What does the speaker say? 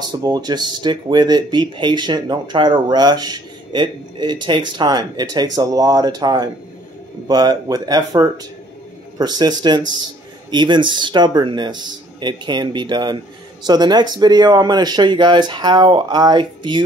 Possible. Just stick with it. Be patient. Don't try to rush. It takes time. It takes a lot of time. But with effort, persistence, even stubbornness, it can be done. So the next video, I'm going to show you guys how I fuse.